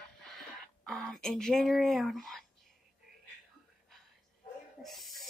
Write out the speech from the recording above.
In January, I would 1, 2, 3, 4, 5,